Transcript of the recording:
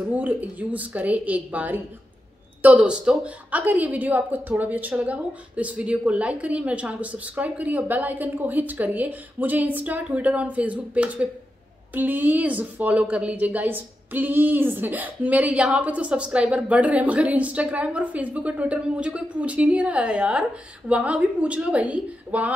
ज़रूर यूज़ करें एक बारी। तो दोस्तों अगर ये वीडियो आपको थोड़ा भी अच्छा लगा हो तो इस वीडियो को लाइक करिए, मेरे चैनल को सब्सक्राइब करिए और बेल आइकन को हिट करिए। मुझे इंस्टा, ट्विटर और फेसबुक पेज पे प्लीज़ फॉलो कर लीजिए गाइस, प्लीज़। मेरे यहाँ पे तो सब्सक्राइबर बढ़ रहे हैं मगर इंस्टाग्राम और फेसबुक और ट्विटर में मुझे कोई पूछ ही नहीं रहा है यार। वहाँ भी पूछ लो भाई, वहाँ।